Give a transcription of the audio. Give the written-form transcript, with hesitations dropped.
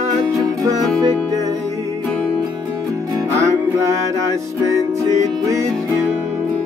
A perfect day. I'm glad I spent it with you.